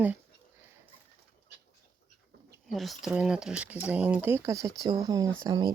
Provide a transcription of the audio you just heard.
Я розстроєна трошки за індика, за цього, він самий.